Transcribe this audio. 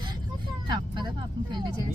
తప్పదు పాపం పెళ్లి.